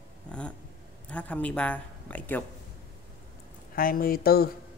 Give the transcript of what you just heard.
Đó. H23 70 24.